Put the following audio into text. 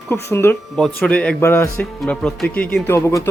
খুব সুন্দর, বছরে একবার আসে, আমরা প্রত্যেকেই কিন্তু অবগত।